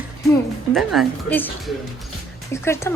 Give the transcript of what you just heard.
Değil mi? Hiç. Yukarı tamam.